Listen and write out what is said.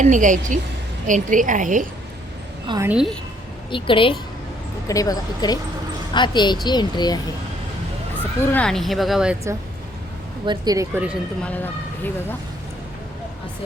निघायची entry आहे आणि इकडे इकडे बघा, इकडे आत यायची एंट्री आहे असं पूर्ण. आणि हे बघा वरचं, वरती डेकोरेशन तुम्हाला दाखवते. हे बघा असं.